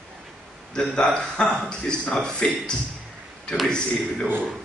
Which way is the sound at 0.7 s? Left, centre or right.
Centre.